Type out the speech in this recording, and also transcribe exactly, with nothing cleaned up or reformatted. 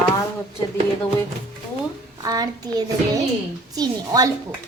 আর হচ্ছে দিয়ে দেবো একটু আর দিয়ে দেবে চিনি। চিনি অল্প।